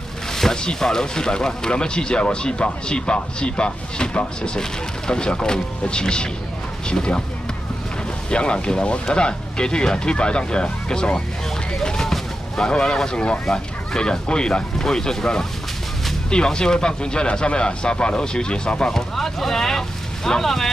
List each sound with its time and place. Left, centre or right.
0.3 s speech: centre
8.3 s speech: left
19.1 s speech: centre